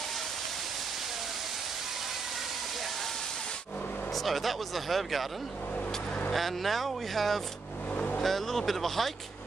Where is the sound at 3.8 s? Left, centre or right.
Left.